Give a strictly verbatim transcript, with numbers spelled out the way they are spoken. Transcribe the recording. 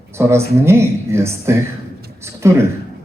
Coraz mniej jest tych, z których